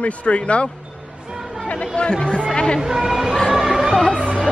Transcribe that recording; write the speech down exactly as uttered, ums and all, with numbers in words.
Street now. Can I go on this?